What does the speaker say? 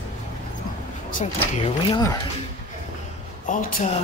So here we are. Alta